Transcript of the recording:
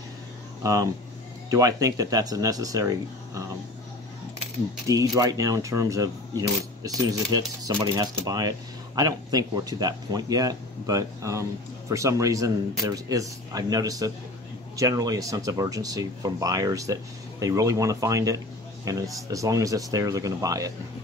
Do I think that that's a necessary deed right now in terms of, you know, as soon as it hits, somebody has to buy it? I don't think we're to that point yet, but for some reason I've noticed that generally a sense of urgency from buyers that they really want to find it, and as long as it's there, they're going to buy it.